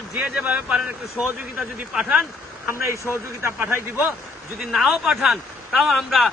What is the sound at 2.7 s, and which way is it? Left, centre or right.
Speech, right.